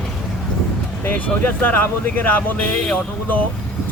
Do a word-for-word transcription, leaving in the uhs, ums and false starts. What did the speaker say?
এই স্বৈরাচার আওয়ামী লীগের আমলে এই অটোগুলো।